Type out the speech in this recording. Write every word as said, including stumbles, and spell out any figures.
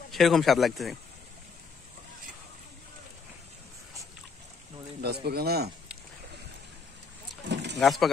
সেরকম স্বাদ লাগতেছে। গাছ পাকা না? গাছ পাকা।